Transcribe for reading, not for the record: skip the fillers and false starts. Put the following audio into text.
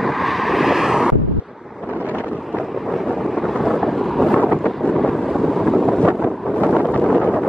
(no speech)